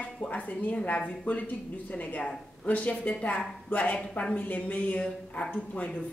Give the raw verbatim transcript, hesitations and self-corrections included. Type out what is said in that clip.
Pour assainir la vie politique du Sénégal. Un chef d'État doit être parmi les meilleurs à tout point de vue.